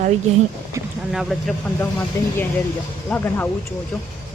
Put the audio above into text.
આવી ગયા અને આપણે 53 10માં બેસી ગયા. રેલી લાગે ને હા ઊંચું ઊંચું.